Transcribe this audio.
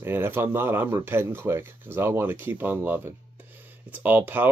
And if I'm not, I'm repenting quick because I want to keep on loving. It's all power.